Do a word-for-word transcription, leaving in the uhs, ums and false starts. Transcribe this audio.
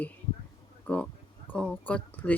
ก็ก็ก็เลย